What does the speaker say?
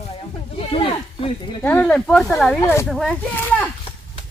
Ya no le importa la vida y se fue.